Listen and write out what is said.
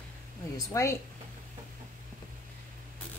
I'll use white.